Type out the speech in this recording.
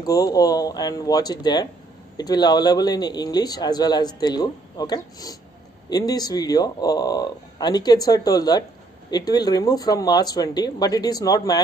Go and watch it there. It will available in English as well as Telugu. Okay. In this video, Aniketh sir told that it will remove from March 20, but it is not